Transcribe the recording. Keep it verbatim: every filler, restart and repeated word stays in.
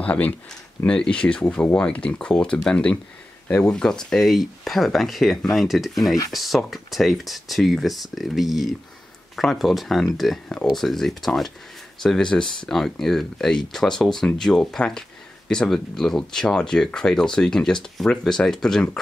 Having no issues with the wire getting caught or bending. Uh, we've got a power bank here mounted in a sock taped to this, the tripod and uh, also zip tied. So this is uh, a Clas Ohlson dual pack. This have a little charger cradle, so you can just rip this out, put it in the